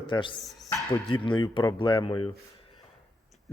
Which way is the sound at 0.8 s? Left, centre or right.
Centre.